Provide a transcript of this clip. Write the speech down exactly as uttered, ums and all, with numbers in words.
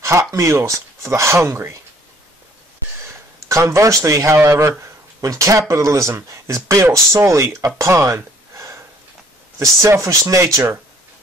Hot meals for the hungry. Conversely, however, when capitalism is built solely upon the selfish nature